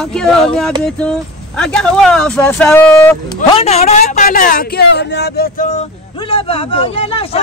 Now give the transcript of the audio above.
Kí omi abitun ajá owó ọ̀fẹ̀fẹ̀ o. Ọ̀nà rẹ̀ pàlà kí omi abitun lúlẹ̀ bàbá oyè láṣà.